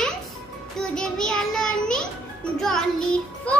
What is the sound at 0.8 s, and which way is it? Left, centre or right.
Child singing, centre.